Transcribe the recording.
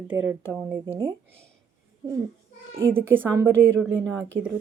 ಎರಡು ತೊಗೊಂಡಿದ್ದೀನಿ. ಇದಕ್ಕೆ ಸಾಂಬಾರು ಈರುಳ್ಳಿನೂ ಹಾಕಿದ್ರು.